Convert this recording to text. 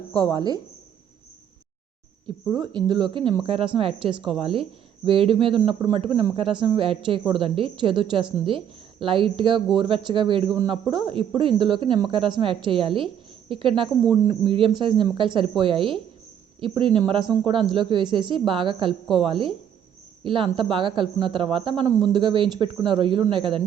కలుపుకోవాలి. ఇప్పుడు ఇందులోకి నిమ్మకాయ రసం యాడ్ చేసుకోవాలి. వేడి మీద ఉన్నప్పుడు మటుకు నిమ్మకాయ రసం యాడ్ చేయకూడదండి, చేదొచ్చేస్తుంది. లైట్గా గోరువెచ్చగా వేడిగా ఉన్నప్పుడు ఇప్పుడు ఇందులోకి నిమ్మకాయ రసం యాడ్ చేయాలి. ఇక్కడ నాకు 3 మీడియం సైజ్ నిమ్మకాయలు సరిపోయాయి. ఇప్పుడు ఈ నిమ్మరసం కూడా అందులోకి వేసేసి బాగా కలుపుకోవాలి. ఇలా అంతా బాగా కలుపుకున్న తర్వాత మనం ముందుగా వేయించి పెట్టుకున్న రొయ్యలు ఉన్నాయి కదండి.